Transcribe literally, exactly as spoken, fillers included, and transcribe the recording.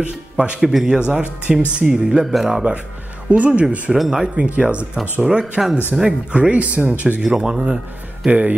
Başka bir yazar Tim Seeley ile beraber. Uzunca bir süre Nightwing yazdıktan sonra kendisine Grayson çizgi romanını e,